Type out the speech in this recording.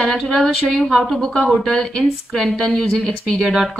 And today I will show you how to book a hotel in Scranton using Expedia.com.